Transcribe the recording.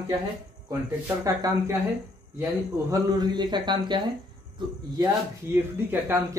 क्या है, कॉन्टेक्टर का काम क्या है, यानी ओवरलोड रिले का काम क्या है, तो या VFD का काम क्या।